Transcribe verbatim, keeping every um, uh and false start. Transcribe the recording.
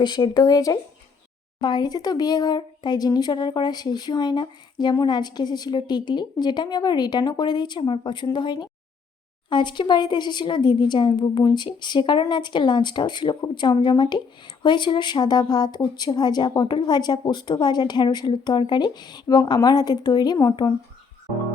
সেদ্ধ হয়ে যায়। বাড়িতে তো বিয়ে ঘর, তাই জিনিস অর্ডার করা শেষই হয় না। যেমন আজকে এসেছিলো টিকলি, যেটা আমি আবার রিটার্নও করে দিয়েছি, আমার পছন্দ হয়নি। আজকে বাড়িতে এসেছিলো দিদি জামাইবাবু বুনছি, সে কারণে আজকে লাঞ্চটাও ছিল খুব জমজমাটি। হয়েছিল সাদা ভাত, উচ্ছে ভাজা, পটল ভাজা, পোস্ত ভাজা, ঢ্যাঁড়স আলুর তরকারি এবং আমার হাতের তৈরি মটন।